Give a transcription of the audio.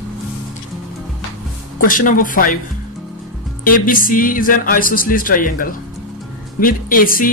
Question number 5. ABC is an isosceles triangle with AC